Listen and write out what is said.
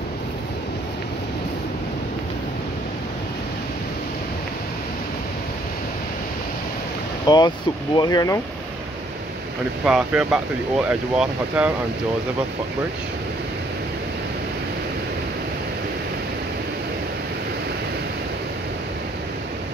All soup bowl here now. On the pathway back to the old Edgewater Hotel and Jones River Footbridge.